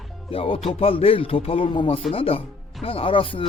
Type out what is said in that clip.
Ya o topal değil, topal olmamasına da ben arasını.